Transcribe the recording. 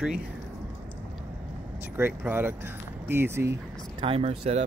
It's a great product, easy timer setup.